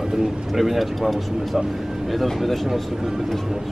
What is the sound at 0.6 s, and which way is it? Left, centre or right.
A man's voice, centre.